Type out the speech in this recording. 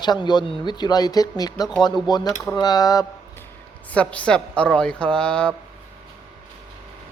ช่างยนต์วิทยาลัยเทคนิคนครอุบลนะครับ แซ่บๆอร่อยครับ